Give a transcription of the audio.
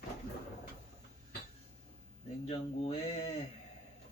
냉장고에.